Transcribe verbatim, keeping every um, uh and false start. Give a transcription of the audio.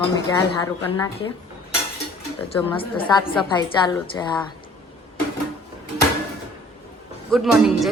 Mummy કે હાલ સારું કરી નાખીએ. તો જો મસ્ત સાફ સફાઈ ચાલુ છે. હા, ગુડ મોર્નિંગ. જય.